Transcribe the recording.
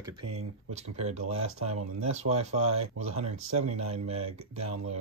Ping, which compared to last time on the Nest Wifi was 179 meg download.